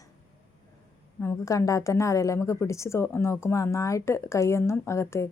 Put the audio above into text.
നമുക്ക് കണ്ടാൽ തന്നെ അറിയാലോ, നമുക്ക് പിടിച്ച് നോക്കുമ്പോൾ നന്നായിട്ട് കൈയൊന്നും അകത്തേക്ക്.